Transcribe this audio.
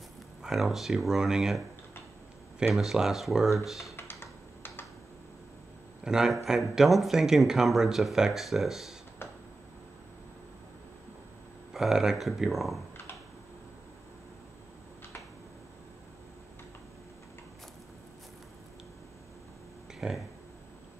I don't see ruining it. Famous last words. And I don't think encumbrance affects this, but I could be wrong. Okay.